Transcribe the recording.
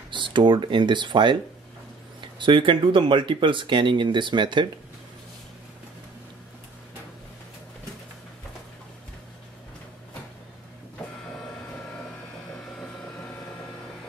stored in this file. So you can do the multiple scanning in this method.